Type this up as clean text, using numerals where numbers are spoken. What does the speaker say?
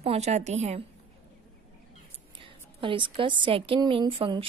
पहुंचाती हैं। और इसका second main function.